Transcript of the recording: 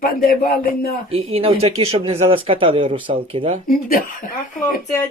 Подавали на. І навтяки, щоб не заласкатали русалки, да? Да. А хлопці.